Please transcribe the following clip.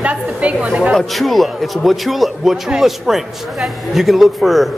That's the big one. Wauchula. It's Wauchula Springs. Okay. You can look for